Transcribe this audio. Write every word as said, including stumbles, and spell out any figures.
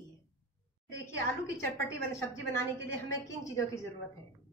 देखिए, आलू की चटपटी सब्जी बनाने के लिए हमें किन चीज़ों की ज़रूरत है।